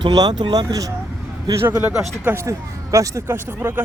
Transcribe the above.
Tullan, tullan, Prijok elə qaçdıq, qaçdıq, qaçdıq, qaçdıq, bura.